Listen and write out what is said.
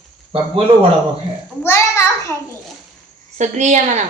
बापू बोलो वडापाव खाया. वडापाव खायचे. सगळी या म्हणा.